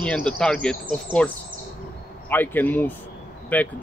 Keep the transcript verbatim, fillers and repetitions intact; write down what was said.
And the target, of course, I can move back.